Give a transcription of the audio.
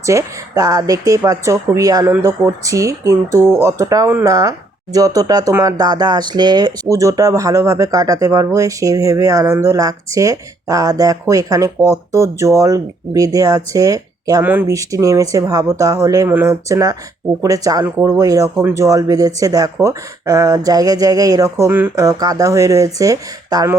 তা দেখতেই পাচ্ছ খুবই আনন্দ করছি, কিন্তু অতটাও না যতটা তোমার দাদা আসলে পুজোটা ভালোভাবে কাটাতে পারবো সে ভেবে আনন্দ লাগছে। তা দেখো এখানে কত জল বেঁধে আছে, কেমন বৃষ্টি নেমেছে ভাবো তাহলে, মনে হচ্ছে না পুকুরে চান করবো এরকম জল বেঁধেছে। দেখো জায়গায় জায়গায় এরকম কাদা হয়ে রয়েছে। তার।